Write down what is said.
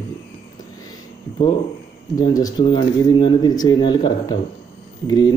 ഇപ്പോൾ ഞാൻ ജസ്റ്റ് ഒന്ന് കാണിക്കുക, ഇതിങ്ങനെ തിരിച്ചു കഴിഞ്ഞാൽ കറക്റ്റാവും. ഗ്രീൻ.